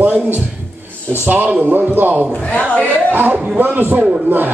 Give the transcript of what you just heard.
Plains and Sodom and run to the altar. I hope you run to Zoar tonight.